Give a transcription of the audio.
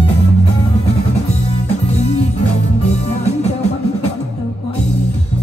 Đi không được mang theo băn khoăn tàu quay.